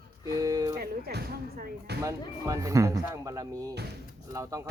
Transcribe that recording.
คือ แต่รู้จักช่องซารีนะ มันเป็นการสร้างบารมี เราต้องเข้า